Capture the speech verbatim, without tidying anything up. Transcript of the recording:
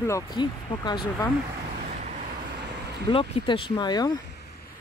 Bloki, pokażę Wam. Bloki też mają.